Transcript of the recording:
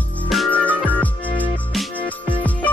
(no speech)